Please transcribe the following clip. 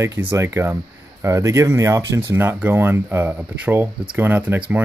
He's like, they give him the option to not go on a patrol that's going out the next morning.